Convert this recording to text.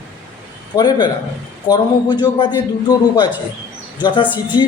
পরের প্যারা, কর্মোপযোগবাদের দুটো রূপ আছে, যথা শিথিল।